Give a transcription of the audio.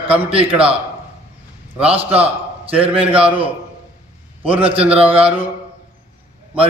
Committee ఇక్కడ రాష్ట్ర chairman గారు పూర్ణచంద్రరావు గారు, మరి.